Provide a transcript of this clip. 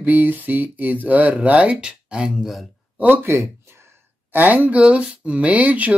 ABC is a right angle. Okay. Angles measured.